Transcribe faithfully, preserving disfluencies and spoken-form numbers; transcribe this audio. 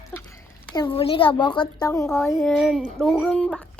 우리가 먹었던 거는 녹음밖에.